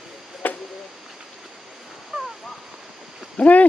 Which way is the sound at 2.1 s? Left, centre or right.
Right.